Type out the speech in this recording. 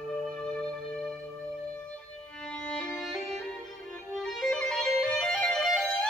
(no speech)